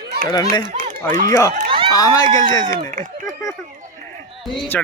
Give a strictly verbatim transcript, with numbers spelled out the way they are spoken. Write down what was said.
చూడండి, అయ్యో, ఆ అమ్మాయి గెలిచేసింది.